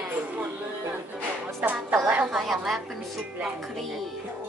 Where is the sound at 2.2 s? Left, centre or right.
Centre.